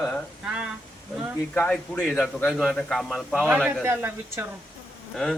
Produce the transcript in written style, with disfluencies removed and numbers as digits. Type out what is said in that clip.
हा. पण ते काय पुढे जातो काय नाही, आता कामाला पाहावं लागेल. बघा त्याला विचारून. हं?